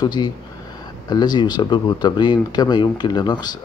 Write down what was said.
التأكسدي الذي يسببه التمرين، كما يمكن لنقص.